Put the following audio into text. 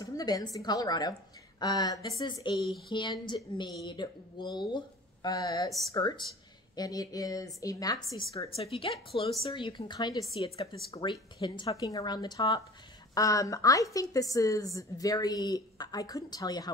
From the bins in Colorado. This is a handmade wool skirt, and it is a maxi skirt. So if you get closer, you can kind of see it's got this great pin tucking around the top. I think this is very, I couldn't tell you how